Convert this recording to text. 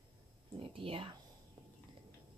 Ini dia.